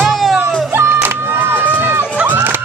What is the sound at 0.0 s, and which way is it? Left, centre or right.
Music, centre.